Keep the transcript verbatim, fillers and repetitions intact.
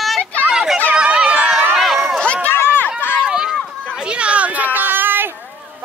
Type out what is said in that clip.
出街！出街！子南出街。